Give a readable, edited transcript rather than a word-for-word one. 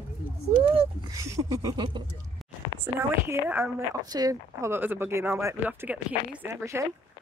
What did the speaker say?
Woo! So now we're here and we're off to, hold on, there's a buggy in our way, we're off to get the keys and everything.